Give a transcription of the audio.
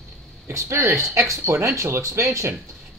Experience exponential expansion.